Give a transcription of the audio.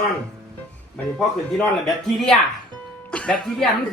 อน บัดนี้พอขึ้นที่นอนแล้วแบคทีเรีย แบคทีเรียมัน